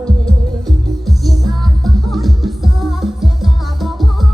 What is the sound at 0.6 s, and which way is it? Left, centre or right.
Music, centre.